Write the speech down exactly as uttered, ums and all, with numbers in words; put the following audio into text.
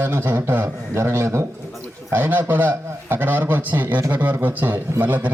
చేయటం జరగలేదు. అయినా కూడా అక్కడ వరకు వచ్చి, ఏటుకట్టు వరకు వచ్చి మళ్ళీ తిరిగి.